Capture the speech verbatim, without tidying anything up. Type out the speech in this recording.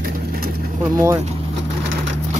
Goedemorgen.